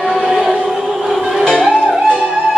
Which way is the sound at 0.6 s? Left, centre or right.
Centre.